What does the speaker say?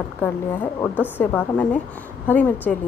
कर लिया है और 10 से 12 मैंने हरी मिर्चें ली।